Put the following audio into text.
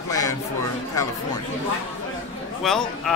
Plan for California? Well,